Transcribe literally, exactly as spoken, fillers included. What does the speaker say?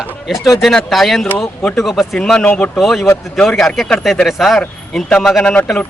ಎಷ್ಟೋ ಜನ ತಾಯಂದ್ರು ಕೋಟಿಗೊಬ್ಬ ಸಿನಿಮಾ ನೋಡ್ಬಿಟ್ಟು ಇವತ್ತು ದೇವ್ರಿಗೆ ಹರಕೆ ಕಟ್ತಾ ಇದ್ದಾರೆ ಸರ್. ಇಂಥ ಮಗ ನನ್ನ ಹೊಟ್ಟೆಲ್.